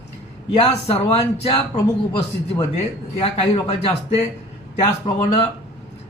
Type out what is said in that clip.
या सर्वांच्या प्रमुख उपस्थितीमध्ये, या काही लोकांच्या हस्ते, त्याचप्रमाणे.